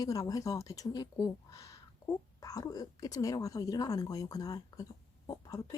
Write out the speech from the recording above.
읽으라고 해서 대충 읽고 꼭 바로 1층 내려가서 일을 하라는 거예요, 그날. 그래서 바로.